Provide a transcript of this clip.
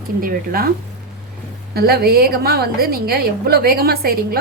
கிண்டி விடலாம். நல்லா வேகமாக வந்து நீங்கள் எவ்வளோ வேகமாக செய்கிறீங்களோ.